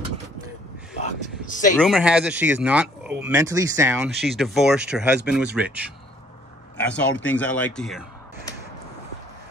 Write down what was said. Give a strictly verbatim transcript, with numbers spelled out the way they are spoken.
Locked. Safe. Rumor has it she is not mentally sound. She's divorced. Her husband was rich. That's all the things I like to hear.